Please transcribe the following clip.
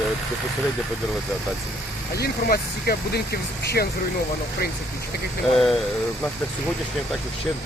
Безпосередньо підверглися атаці. А є інформація, скільки будинків вщент зруйновано, в принципі, чи таких немає? Внаслідок сьогоднішньої атаки вщент.